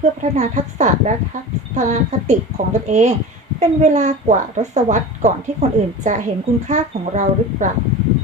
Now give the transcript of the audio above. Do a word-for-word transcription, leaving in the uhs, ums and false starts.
พื่อพัฒนาทักษะและทัศนคติของตนเอง เป็นเวลากว่าทศวรรษก่อนที่คนอื่นจะเห็นคุณค่าของเราหรือเปล่า